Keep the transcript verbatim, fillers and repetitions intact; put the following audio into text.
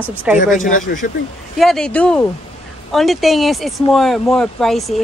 They have Subscriber niya. International shipping? Yeah, they do. Only thing is, it's more more pricey.